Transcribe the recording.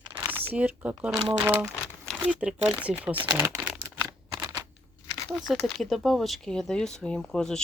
Сірка кормова і трикальцій фосфат. Оце такі добавочки я даю своїм козочкам.